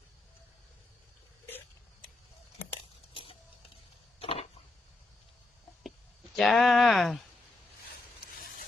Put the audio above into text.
จ้า